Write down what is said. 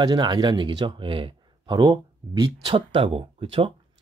가지는 아니란 얘기죠. 예. 바로 미쳤다고. 그렇죠?